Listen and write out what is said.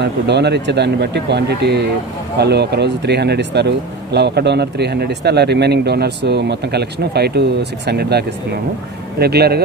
మనకు డోనర్ ఇచ్చే దాన్ని బట్టి క్వాంటిటీ వాళ్ళు ఒకరోజు 300 ఇస్తారు. అలా ఒక డోనర్ 300 ఇస్తే అలా రిమైనింగ్ డోనర్స్ మొత్తం కలెక్షన్ 500 to 600 దాకా ఇస్తున్నాము రెగ్యులర్గా.